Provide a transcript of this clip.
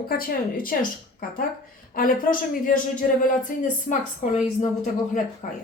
Bułka ciężka, tak? Ale proszę mi wierzyć, rewelacyjny smak z kolei znowu tego chlebka jest.